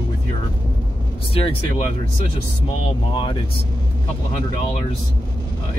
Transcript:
With your steering stabilizer. It's such a small mod. It's a couple of hundred dollars.